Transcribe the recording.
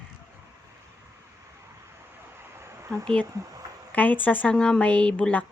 Ang cute. Kahit sa sanga may bulak.